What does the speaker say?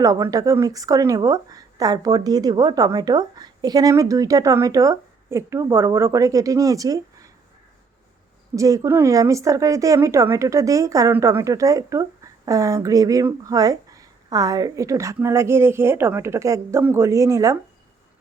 লবণটাকেও mix করে নেব। তারপর দিয়ে দিব টমেটো। এখানে আমি দুইটা টমেটো একটু বড় বড় করে কেটে নিয়েছি। যেই কোনো নিরামিষ তরকারিতে আমি টমেটোটা দিই, কারণ টমেটোটা একটু গ্রেভি হয়। আর একটু ঢাকনা লাগিয়ে রেখে টমেটোটাকে একদম গলিয়ে নিলাম।